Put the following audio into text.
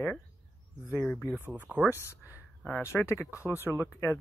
Very beautiful, of course. Should I take a closer look at